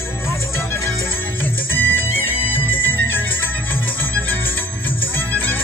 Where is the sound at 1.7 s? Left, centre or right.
Left.